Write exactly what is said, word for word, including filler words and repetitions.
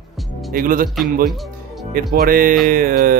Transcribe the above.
এগুলো তো কিনবই। এরপরে।